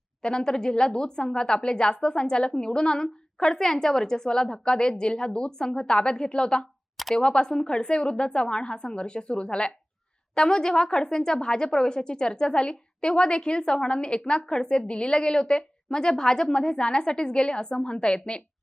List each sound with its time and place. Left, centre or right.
0.2 s a woman's voice: centre
6.9 s a sound: centre
7.2 s a woman's voice: centre